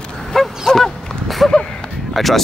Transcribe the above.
I trust.